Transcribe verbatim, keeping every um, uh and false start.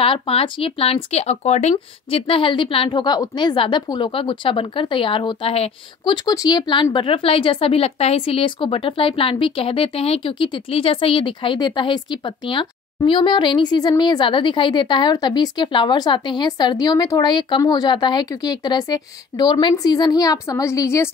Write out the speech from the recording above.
चार पाँच, ये प्लांट्स के अकॉर्डिंग जितना हेल्दी प्लांट होगा उतने ज़्यादा फूलों का गुच्छा बनकर तैयार होता है। कुछ कुछ ये प्लांट बटरफ्लाई जैसा भी लगता है, इसीलिए इसको बटरफ्लाई प्लांट भी कह देते हैं, क्योंकि तितली जैसा ये दिखाई देता है। इसकी पत्तियाँ गर्मियों में और रेनी सीजन में ये ज़्यादा दिखाई देता है और तभी इसके फ्लावर्स आते हैं। सर्दियों में थोड़ा ये कम हो जाता है, क्योंकि एक तरह से डोरमेंट सीजन ही आप समझ लीजिए।